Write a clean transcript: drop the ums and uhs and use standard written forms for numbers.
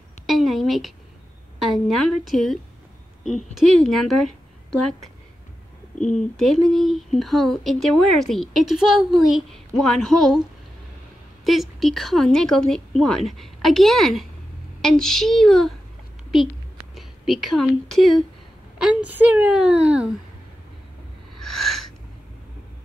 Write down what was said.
And I make a number 2, 2 number block demony hole in the worthy. It's only one hole. This become -1 again, and she will become 2 and 0.